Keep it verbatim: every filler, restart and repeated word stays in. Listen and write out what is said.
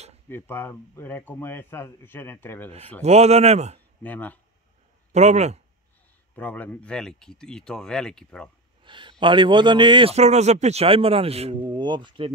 I pa rekao mu je sad žene treba da slede. Voda nema. Nema. Problem. Problem veliki, i to veliki problem. Ali voda nije ispravna za piće, ajmo raniš. Uopšte.